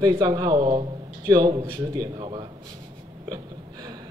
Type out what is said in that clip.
费账号哦，就有50点，好吗？